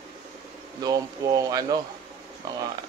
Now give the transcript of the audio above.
Noong pong mga